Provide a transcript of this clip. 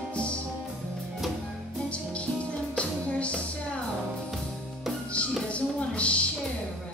And to keep them to herself. She doesn't want to share.